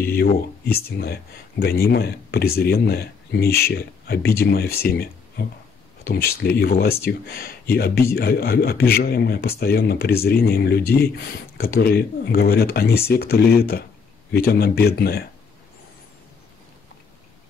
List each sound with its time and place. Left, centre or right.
0.0 s speech: left